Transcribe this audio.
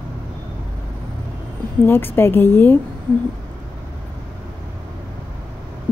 Next bag है ये।